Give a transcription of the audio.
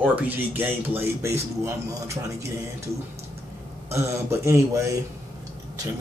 RPG gameplay, basically what I'm trying to get into. But anyway, tell me.